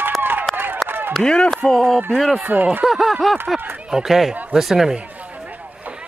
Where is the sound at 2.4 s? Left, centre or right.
Right.